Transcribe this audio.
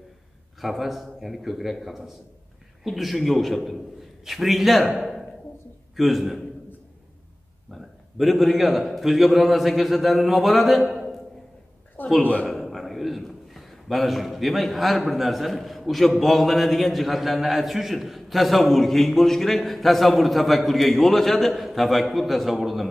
Qafas, ya'ni ko'krak qafasi. Xuddi shunga o'xshab turibdi. Kipriklar ko'zni. Mana biri-biriga ko'zga biror narsa kirsa darrov nima boradi? Qo'l boradi. Mana ko'rdingizmi? Mana shu. Demak, har bir narsani o'sha bog'lanadigan jihatlarni aytish uchun tasavvur keng bo'lishi kerak. Tasavvur tafakkurga yo'l ochadi, tafakkur tasavvurni.